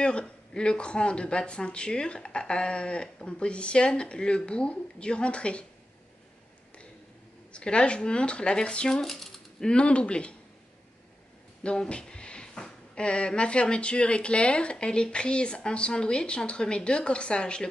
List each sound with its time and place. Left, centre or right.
0.0 s speech: centre
7.5 s speech: left
9.0 s typewriter: centre
9.7 s speech: left
11.6 s speech: centre